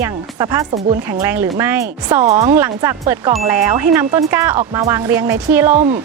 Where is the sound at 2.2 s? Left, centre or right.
Right.